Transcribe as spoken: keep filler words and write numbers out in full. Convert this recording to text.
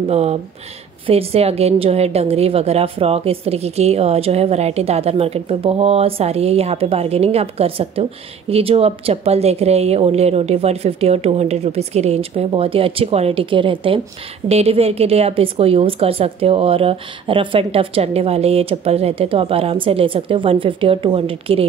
फिर से अगेन जो है डंगरी वगैरह, फ्रॉक, इस तरीके की जो है वैरायटी दादर मार्केट में बहुत सारी है। यहाँ पे बार्गेनिंग आप कर सकते हो। ये जो आप चप्पल देख रहे हैं ये only and only one fifty और two hundred rupees की रेंज में बहुत ही अच्छी क्वालिटी के रहते हैं। डेली वेयर के लिए आप इसको यूज़ कर सकते हो और rough and tough चलने वाले ये चप्पल रहते हैं, तो आप आराम से ले सकते हो वन फिफ्टी और टू हंड्रेड की रेंज।